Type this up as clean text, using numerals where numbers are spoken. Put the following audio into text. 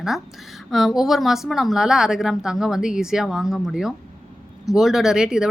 ஒவ்வொரு மாதமும் நம்மளால் 1/2 கிராம் தங்கம் வந்து ஈஸியாக வாங்க முடியும். கோல்டோட ரேட் இதை.